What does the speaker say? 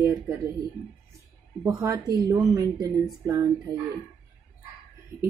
कर रही हूँ। बहुत ही low maintenance plant है ये।